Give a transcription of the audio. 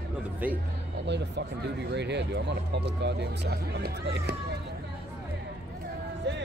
No, the vape. I'll light a fucking doobie right here, dude. I'm on a public goddamn sidewalk. Like.